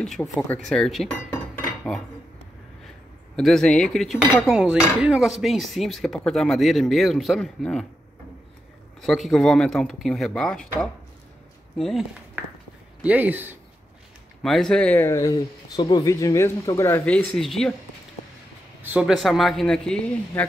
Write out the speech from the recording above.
Deixa eu focar aqui certinho. Ó. Eu desenhei aquele tipo facãozinho, aquele negócio bem simples que é pra cortar madeira mesmo, sabe? Não. Só que eu vou aumentar um pouquinho o rebaixo e tal, né? E é isso. Mas é sobre o vídeo mesmo que eu gravei esses dias sobre essa máquina aqui.